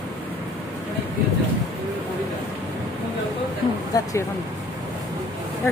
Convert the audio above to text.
যাচ্ছি এখন।